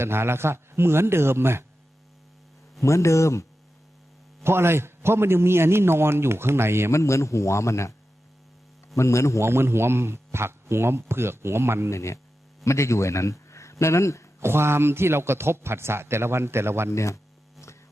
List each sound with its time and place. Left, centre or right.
0.0 s a man's voice: right
2.8 s a man's voice: left
4.4 s a man's voice: right
6.9 s a man's voice: left
9.0 s a man's voice: left
9.4 s a man's voice: right
11.9 s a man's voice: left
14.4 s a man's voice: right
16.9 s a man's voice: left